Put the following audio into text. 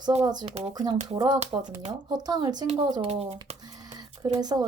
없어가지고 그냥 돌아왔거든요. 허탕을 친 거죠. 그래서